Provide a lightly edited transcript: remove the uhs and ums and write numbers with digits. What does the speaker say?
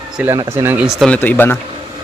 Sila na kasi nang install nito, iba na.